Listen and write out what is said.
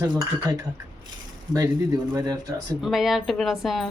একটু খাই খাক, বাইরে দিয়ে দেবেন, বাইরে একটা আছে। বাইরে একটা বের আছে।